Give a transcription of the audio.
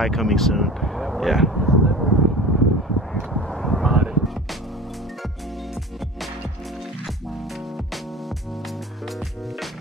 Coming soon. Yeah.